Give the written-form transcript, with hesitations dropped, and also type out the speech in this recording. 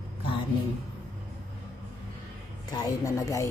Kanin. Kain na na, guys.